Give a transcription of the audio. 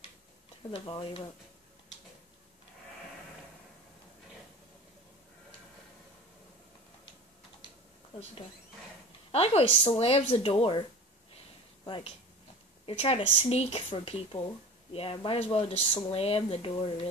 Turn the volume up. Close the door. I like how he slams the door. Like, you're trying to sneak from people. Yeah, might as well just slam the door, really.